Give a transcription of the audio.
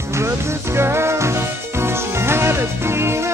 But this girl, she had a demon.